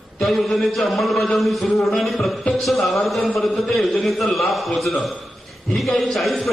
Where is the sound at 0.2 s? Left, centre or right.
Centre.